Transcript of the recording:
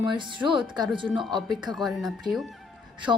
সময়ের স্রোত কারোর জন্য অপেক্ষা করে না প্রিয়।